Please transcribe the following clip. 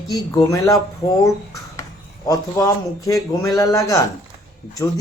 কি গোমেলা ফোর্ট অথবা মুখে গোমেলা লাগান? যদি